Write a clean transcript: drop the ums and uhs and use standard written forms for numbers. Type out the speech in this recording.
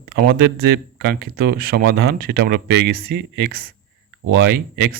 আমাদের যে কাঙ্ক্ষিত সমাধান সেটা আমরা পেয়ে গেছি, x Y x.